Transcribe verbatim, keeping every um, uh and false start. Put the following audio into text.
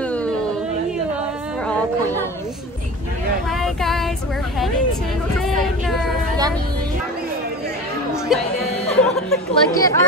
We're all queens. Hi guys, we're headed to dinner. Yummy. Look at our